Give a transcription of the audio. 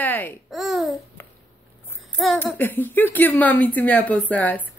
Hey. You give mommy some applesauce.